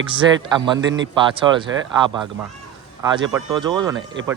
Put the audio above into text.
Exact આ મંદિરની પાછળ છે આ ભાગમાં. આ જે પટ્ટો જોવો છો ને, એ.